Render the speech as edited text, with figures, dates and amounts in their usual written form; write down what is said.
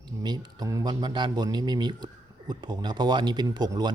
ไม่ตรงด้านบนนี้ไม่มีอุดผงนะเพราะว่าอันนี้เป็นผงล้วน